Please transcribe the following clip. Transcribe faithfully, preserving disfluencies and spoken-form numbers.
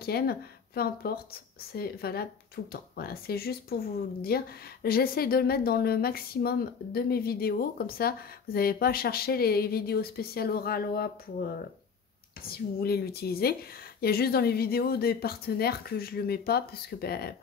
Peu importe, c'est valable tout le temps. Voilà, c'est juste pour vous le dire. J'essaye de le mettre dans le maximum de mes vidéos, comme ça, vous n'avez pas à chercher les vidéos spéciales Oraloa pour, euh, si vous voulez l'utiliser. Il y a juste dans les vidéos des partenaires que je le mets pas, parce que ben,